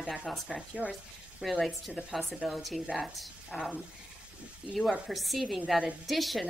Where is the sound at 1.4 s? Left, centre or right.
Centre.